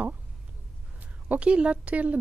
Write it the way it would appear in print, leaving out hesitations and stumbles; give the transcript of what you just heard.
Och killar till.